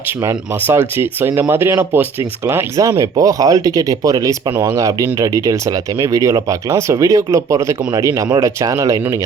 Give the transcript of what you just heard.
Watchman, மசால்ச்சி, so இந்த மாதிரியான போஸ்டிங்ஸ்க்கெலாம் exam எப்போ, ஹால் டிக்கெட் எப்போ ரிலீஸ் பண்ணுவாங்க அப்படின்ற டீட்டெயில்ஸ் எல்லாத்தையுமே வீடியோவில் பார்க்கலாம். ஸோ வீடியோக்குள்ளே போகிறதுக்கு முன்னாடி நம்மளோட சேனலை இன்னும் நீங்கள்